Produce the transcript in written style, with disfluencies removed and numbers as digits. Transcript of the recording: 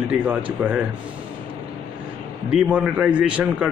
का आ चुका है। डीमोनेटाइजेशन का।